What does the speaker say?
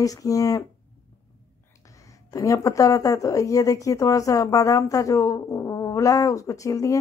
किए हैं, धनिया पत्ता रहता है। तो ये देखिए थोड़ा सा बादाम था जो उबला है उसको छील दिए।